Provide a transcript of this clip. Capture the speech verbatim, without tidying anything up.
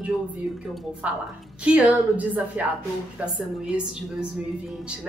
De ouvir o que eu vou falar. Que ano desafiador que está sendo esse de dois mil e vinte, né?